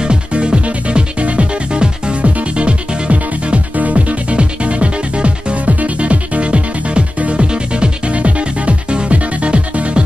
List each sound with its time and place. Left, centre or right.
0.0 s music: right